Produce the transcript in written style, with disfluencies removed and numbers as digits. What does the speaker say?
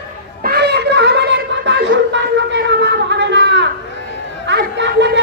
তারেক রহমানের কথা শুনবার লোকের অভাব হবে না। আজকে আপনাদের।